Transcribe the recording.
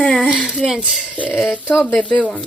Więc to by było.